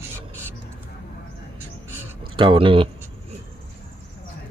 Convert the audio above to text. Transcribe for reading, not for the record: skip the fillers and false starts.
91